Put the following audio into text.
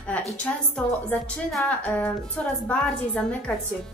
i często zaczyna coraz bardziej zamykać się.